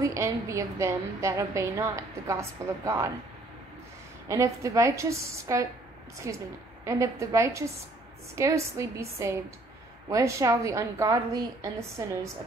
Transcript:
Envy of them that obey not the gospel of God? And if the righteous scarcely be saved, where shall the ungodly and the sinners